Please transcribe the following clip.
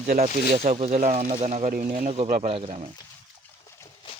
জেলার পীরগাছা উপজেলার অন্নদানগর ইউনিয়নের গোবরাপাড়া গ্রামে।